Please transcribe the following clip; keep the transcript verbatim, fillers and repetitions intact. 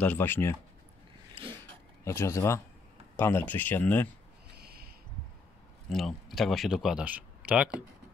Dasz właśnie, jak to się nazywa? Panel przyścienny. No i tak właśnie dokładasz. Tak?